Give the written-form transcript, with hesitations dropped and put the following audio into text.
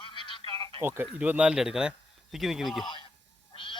Okay, 24-ന്റെ എടുക്കണേ. നിൽക്ക് നിൽക്ക് നിൽക്ക്.